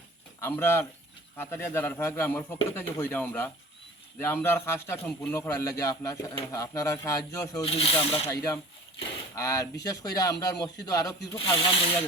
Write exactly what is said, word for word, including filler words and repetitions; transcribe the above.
আমরা পাতারিয়া দাঁড়ারপাড়া গ্রামের পক্ষ থেকে কইরাম আমরা যে আমরা কাজটা সম্পূর্ণ করার লাগে আপনার আপনারা সাহায্য সহযোগিতা আমরা চাইরাম। আর বিশেষ করে আমরা মসজিদও আরও কিছু কাজ কাম রইয়া।